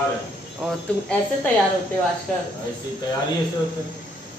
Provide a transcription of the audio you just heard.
और तुम ऐसे तैयार होते हो आजकल? ऐसी तैयारी ऐसे होते हैं।